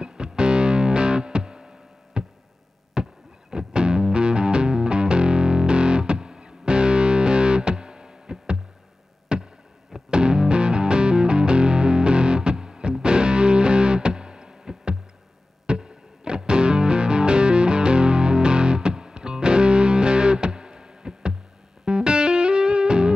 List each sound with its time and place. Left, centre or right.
0.0 s music: right